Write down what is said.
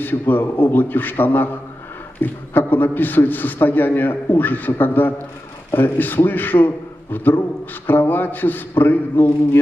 В облаке в штанах, и как он описывает состояние ужаса, когда и слышу, вдруг с кровати спрыгнул.